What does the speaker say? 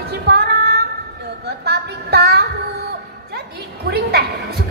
Ciporong, deket pabrik tahu. Jadi kuring teh.